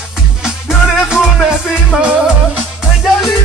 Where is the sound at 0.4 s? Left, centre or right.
Centre.